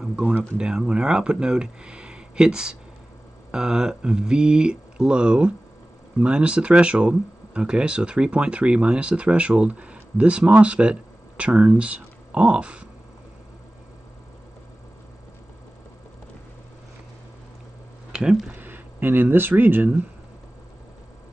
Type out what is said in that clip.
I'm going up and down. When our output node hits V low minus the threshold, okay, so 3.3 minus the threshold, this MOSFET turns off. Okay, and in this region,